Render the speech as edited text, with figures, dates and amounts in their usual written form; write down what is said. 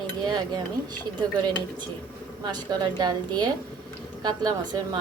দিয়ে আগে আমি সিদ্ধ করে নিচ্ছি। মাসকলার ডাল দিয়ে কাতলা মাছের।